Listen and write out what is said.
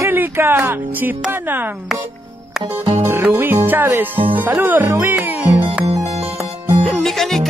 Angélica Chipana, Rubí Chávez. Saludos, Rubí. Nica, nica.